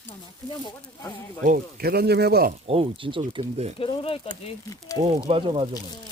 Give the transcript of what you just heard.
그냥 먹어도 돼. 계란 좀 해봐. 어우, 진짜 좋겠는데. 계란 후라이까지. 어, 맞아, 맞아, 맞아.